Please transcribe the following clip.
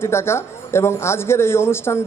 টাকা এবং আজকের এই অনুষ্ঠান।